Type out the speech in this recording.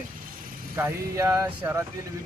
काही या शहरातील.